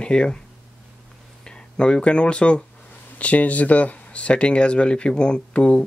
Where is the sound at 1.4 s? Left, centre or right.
Centre.